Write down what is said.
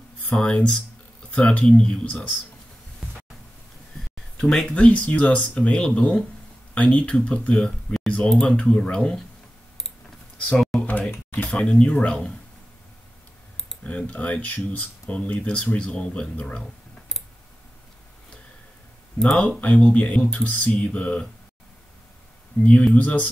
finds 13 users. To make these users available, I need to put the resolver into a realm. So I define a new realm and I choose only this resolver in the realm. Now I will be able to see the new users.